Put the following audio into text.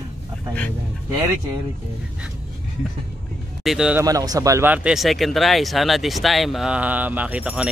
Patay na. Si Eric, si Eric, si Eric. Dito na naman ako sa Baluarte, second try. Sana this time makita ko na.